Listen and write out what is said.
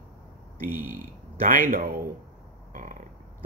The Dino,